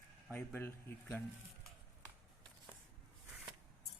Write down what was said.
Ibell heat gun.